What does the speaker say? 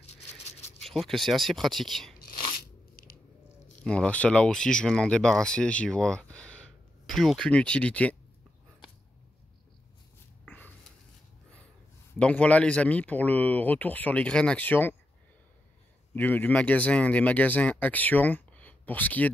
Je trouve que c'est assez pratique. Voilà, celle-là aussi, je vais m'en débarrasser. J'y vois plus aucune utilité. Donc voilà les amis pour le retour sur les graines Action du magasin, des magasins Action pour ce qui est